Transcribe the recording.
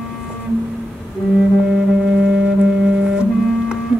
(no speech)